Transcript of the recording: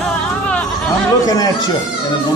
I'm looking at you.